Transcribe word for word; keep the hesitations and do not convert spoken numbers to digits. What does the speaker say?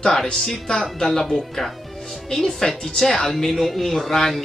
Seta dalla bocca. E in effetti c'è almeno un ragno.